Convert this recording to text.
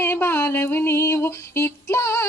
బాలవు నీవు ఇట్లా.